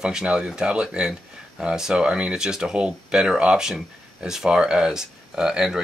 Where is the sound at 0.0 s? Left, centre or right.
Centre.